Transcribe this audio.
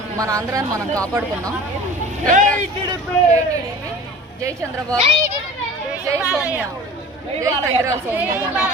మన ఆంధ్రాన్ని మనం కాపాడుకుందాం. జై టీడీపీ, జై చంద్రబాబు, జై సౌమ్య, జై తంగిరాల సౌమ్య.